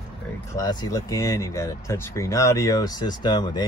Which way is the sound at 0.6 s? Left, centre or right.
Centre.